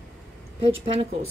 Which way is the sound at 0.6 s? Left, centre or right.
Right.